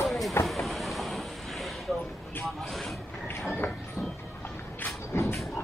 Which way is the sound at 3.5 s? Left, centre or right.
Left.